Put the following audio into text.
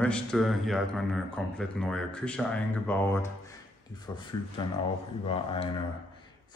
Möchte. Hier hat man eine komplett neue Küche eingebaut. Die verfügt dann auch über eine